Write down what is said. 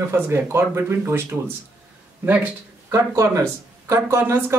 फंस गए, caught between two stools. Next, cut corners. Cut corners का